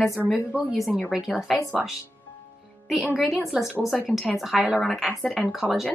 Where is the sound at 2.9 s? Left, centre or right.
Centre.